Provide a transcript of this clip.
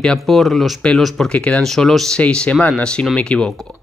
Por los pelos porque quedan solo 6 semanas, si no me equivoco.